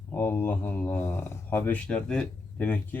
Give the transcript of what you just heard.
Allah Allah. Habeşlerde demek ki.